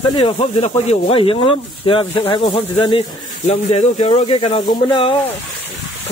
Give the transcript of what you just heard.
ꯆꯠꯂꯤꯕ ꯃꯐꯝꯁꯤꯅ ꯑꯩꯈꯣꯏꯒꯤ ꯋꯥꯒꯥꯏ ꯍꯤꯌꯥꯡꯂꯝ ꯇꯦꯔꯥ ꯕꯤꯁꯛ ꯍꯥꯏꯕ ꯃꯐꯝꯁꯤꯗꯅꯤ꯫ ꯂꯝꯗꯤ ꯍꯥꯏꯗꯣꯛꯆꯔꯔꯣꯏꯒꯦ, ꯀꯅꯥꯒꯨꯝꯕꯅ।